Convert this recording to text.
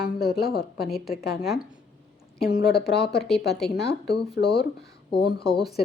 பெங்களூரில் ஒர்க் பண்ணிகிட்ருக்காங்க. இவங்களோட ப்ராப்பர்ட்டி பார்த்திங்கன்னா 2 floor own house.